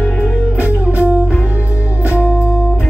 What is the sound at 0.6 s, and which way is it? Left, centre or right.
Music, right.